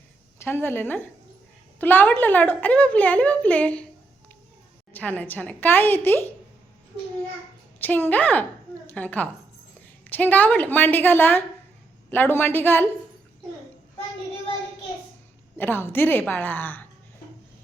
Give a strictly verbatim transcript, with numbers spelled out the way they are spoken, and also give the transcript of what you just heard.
छान झाले ना? तुला आवडलं लाडू? अरे बापले, अरे बापले, छान आहे, छान आहे. काय आहे ती? शेंगा. हां, खा. शेंगा आवडलं. मांडी घाला लाडू, मांडी घाल. राहू दे रे बाळा.